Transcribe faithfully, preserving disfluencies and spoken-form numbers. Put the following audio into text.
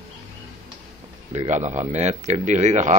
Ligar novamente, que ele desliga rápido.